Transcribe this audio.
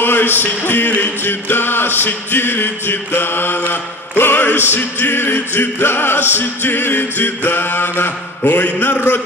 Ой, шидири-дида, шидири-дидана, ой, шидири-дида, шидири-дидана, ой, народ.